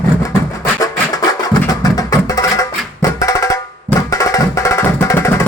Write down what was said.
(no speech)